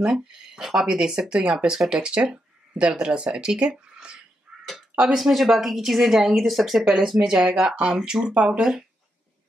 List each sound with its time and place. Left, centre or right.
0.0 s speech: centre
4.5 s crow: centre
5.0 s speech: centre